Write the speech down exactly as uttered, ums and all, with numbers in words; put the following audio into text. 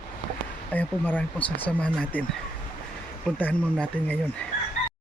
Ayan po, marami pong sasamahan natin. Puntahan muna natin ngayon.